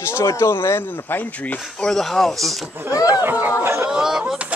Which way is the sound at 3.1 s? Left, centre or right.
Right.